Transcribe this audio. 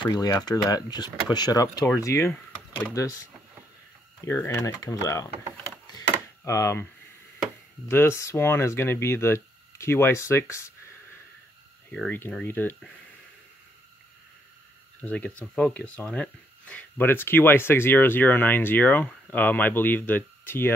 Freely after that, just push it up towards you like this here, and it comes out. This one is going to be the QY6. Here you can read it as I get some focus on it. But it's QY60090. I believe the